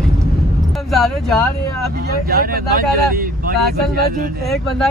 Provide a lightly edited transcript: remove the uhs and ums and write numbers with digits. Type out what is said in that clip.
हम सारे जा रहे हैं। अब ये एक बंदा कह रहा है फैसल मस्जिद, एक बंदा।